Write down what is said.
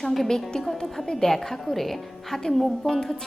সঙ্গে ব্যক্তিগতভাবে দেখা করে হাতে মুখবন্ধ।